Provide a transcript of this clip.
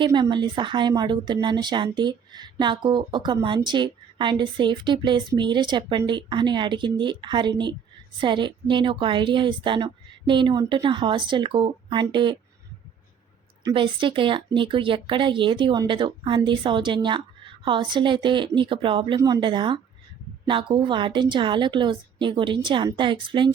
మిమ్మల్ని సహాయం అడుగుతున్నాను శాంతి. నాకు ఒక మంచి and safety place మీరే చెప్పండి అని అడిగింది హరిణి. సరే, నేను ఒక ఐడియా ఇస్తాను. నేను ఉంటున్న హాస్టల్కు అంటే బెస్ట్ ఇక నీకు ఎక్కడ ఏది ఉండదు అంది సౌజన్య. హాస్టల్ అయితే నీకు ప్రాబ్లం ఉండదా? నాకు వార్డెన్ చాలా క్లోజ్, నీ గురించి అంతా ఎక్స్ప్లెయిన్.